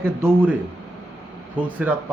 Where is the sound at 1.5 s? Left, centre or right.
Centre.